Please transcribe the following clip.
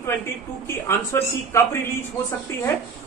22 की आंसर की कब रिलीज हो सकती है।